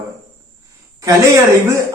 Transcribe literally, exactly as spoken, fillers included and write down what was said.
கலையறிவு.